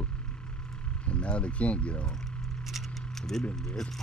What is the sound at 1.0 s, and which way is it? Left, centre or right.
Speech, left.